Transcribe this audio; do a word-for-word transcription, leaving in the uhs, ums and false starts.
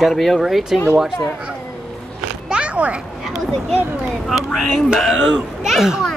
Gotta be over eighteen to watch that. That one. That was a good one. A rainbow. That one.